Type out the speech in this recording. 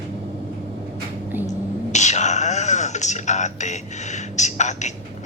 Ayan. Yan, si ate. Si ate.